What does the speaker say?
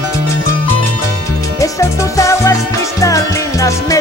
Estas tus aguas cristalinas me